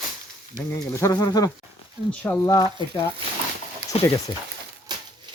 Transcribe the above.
ভেঙে গেল। সরো সরো সরো। ইনশাল্লাহ এটা ছুটে গেছে।